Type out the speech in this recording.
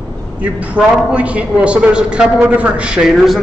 You probably can't, well, so there's a couple of different shaders in